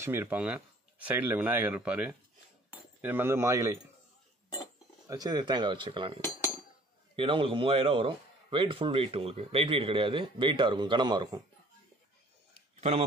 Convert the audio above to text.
லட்சுமி இருப்பாங்க, சைடில் விநாயகர் இருப்பார். இது வந்து மாயிலை வச்சு தேங்காய் வச்சுக்கலாம் நீங்கள். ஏன்னா உங்களுக்கு 3000 வரும். Wait full weight உங்களுக்கு, லைட் வெயிட் கிடையாது, வெயிட்டாக இருக்கும், கனமாக இருக்கும். இப்போ நம்ம